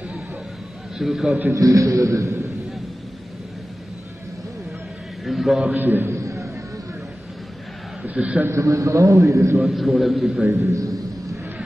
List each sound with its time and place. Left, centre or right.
0.9 s a man's voice: centre
1.5 s a man's voice: right
5.2 s a man's voice: centre
5.8 s a man's voice: right
6.0 s a sound: right
8.1 s a man's voice: right
8.5 s a man's voice: right
9.6 s a man's voice: centre
10.5 s a man's voice: right